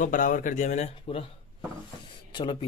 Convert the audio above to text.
बराबर कर दिया मैंने पूरा। चलो।